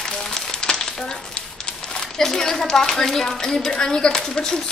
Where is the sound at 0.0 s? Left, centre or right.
Centre.